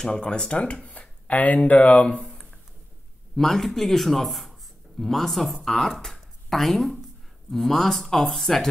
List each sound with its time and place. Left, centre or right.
0.0 s speech: centre
3.3 s speech: centre